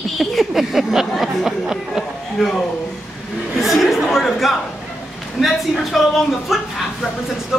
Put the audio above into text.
No. The seed is the word of God. And that seed which fell along the footpath represents those.